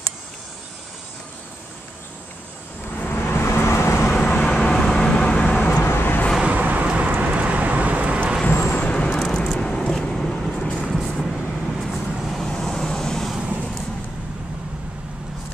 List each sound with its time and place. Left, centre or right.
3.3 s vehicle: left
4.1 s vehicle: left
4.5 s vehicle: centre
5.5 s vehicle: left
5.9 s vehicle: left
6.4 s vehicle: right
8.5 s vehicle: left
8.8 s vehicle: left
9.3 s vehicle: centre
13.4 s vehicle: right